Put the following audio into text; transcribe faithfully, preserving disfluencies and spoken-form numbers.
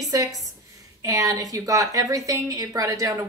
Six, and if you got everything, it brought it down to